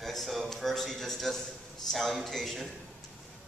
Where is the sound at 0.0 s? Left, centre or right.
Centre.